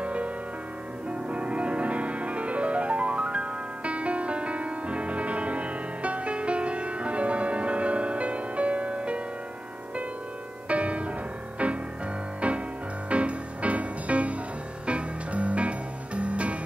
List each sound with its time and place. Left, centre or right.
0.0 s music: right
1.3 s music: right
10.7 s music: right